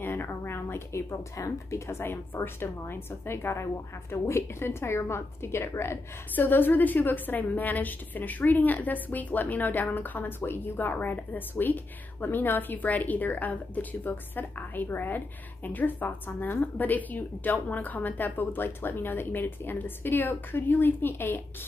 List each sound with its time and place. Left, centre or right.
0.0 s a woman's voice: left
6.3 s a woman's voice: left